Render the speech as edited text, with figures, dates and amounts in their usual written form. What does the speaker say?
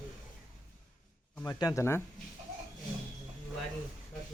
మట్టి అంతనా?